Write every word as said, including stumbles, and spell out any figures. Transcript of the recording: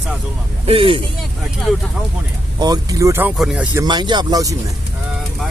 စဆုံးပါဗျာ အေးအေး ကီလိုတစ်ထောင့်ကိုးရာ အော်ကီလိုတစ်ထောင့်ကိုးရာရှိမိုင်ကြဘယ်လောက်ရှိမလဲ အဲမို